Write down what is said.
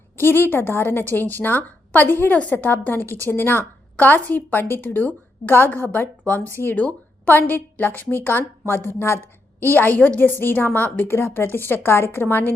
కిరీట ధారణ చేయించిన 17వ శతాబ్దానికి చెందిన కాశీ పండితుడు గాగాభట్ వంశీయుడు పండిట్ లక్ష్మీకాంత్ మధునాథ్ ఈ అయోధ్య శ్రీరామ విగ్రహ ప్రతిష్ఠ కార్యక్రమాన్ని.